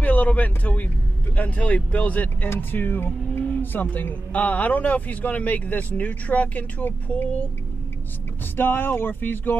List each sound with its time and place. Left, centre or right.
0.0 s speech: left
3.4 s a sound: left
3.9 s speech: left
8.5 s speech: left